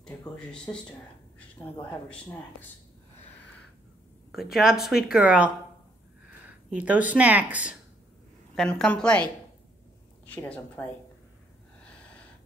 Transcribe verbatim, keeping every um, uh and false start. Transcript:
There goes your sister. She's gonna go have her snacks. Good job, sweet girl. Eat those snacks. Then come play. She doesn't play.